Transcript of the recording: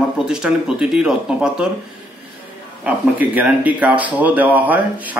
আমার প্রতিষ্ঠানে প্রতিটি রত্নপাথর আপনাকে গ্যারান্টি কার্ড সহ দেওয়া হয়।